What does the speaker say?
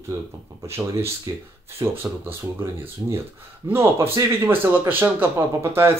по-человечески всю абсолютно свою границу. Нет. Но, по всей видимости, Лукашенко попытается.